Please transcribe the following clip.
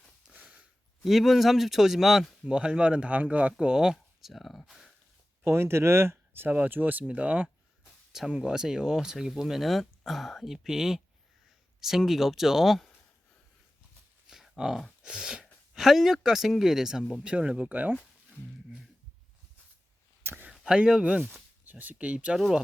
2분 30초지만 뭐 할 말은 다 한 것 같고, 자, 포인트를 잡아 주었습니다. 참고하세요. 저기 보면은 잎이 생기가 없죠. 활력과 생기에 대해서 한번 표현을 해볼까요? 활력은 쉽게 잎자루로.